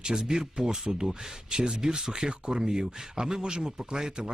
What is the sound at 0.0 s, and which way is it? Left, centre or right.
Speech, right.